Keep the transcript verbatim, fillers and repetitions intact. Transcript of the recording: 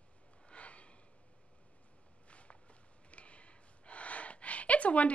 It's a wonder.